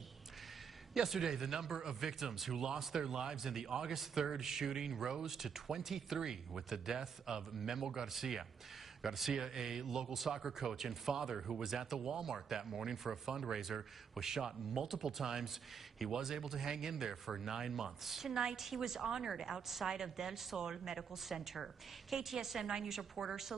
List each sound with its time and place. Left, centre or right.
0.9 s speech: centre
3.0 s speech: centre
9.3 s speech: centre